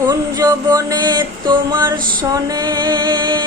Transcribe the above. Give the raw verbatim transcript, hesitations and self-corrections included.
কুঞ্জবনে তোমার সনে।